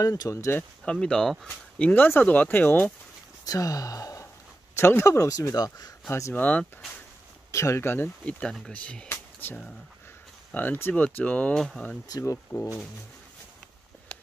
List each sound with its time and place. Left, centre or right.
0.0 s speech: left
0.8 s speech: centre
1.8 s speech: centre
3.4 s speech: left
4.7 s speech: left
6.3 s speech: left
7.5 s speech: left
8.3 s speech: centre
9.1 s music: left
10.5 s speech: left
11.5 s speech: centre
12.1 s speech: left
14.1 s a sound: centre